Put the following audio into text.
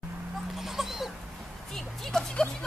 Figa, figa, figa, figa.